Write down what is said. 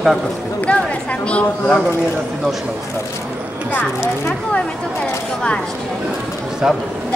Kako si? Dobro sam, vi? Drago mi je da si došla u Sabor. Da, kako vam je to kad razgovarate? U Saboru?